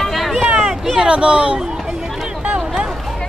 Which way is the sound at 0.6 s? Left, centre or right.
Centre.